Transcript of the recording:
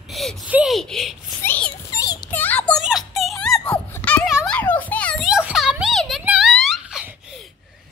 Sí, sí, sí, te amo, Dios, te amo. Alabado sea Dios, amén. ¡No!